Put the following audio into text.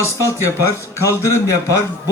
Asfalt yapar, kaldırım yapar.